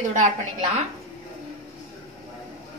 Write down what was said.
இதோட ஆட் பண்ணிக்கலாம்.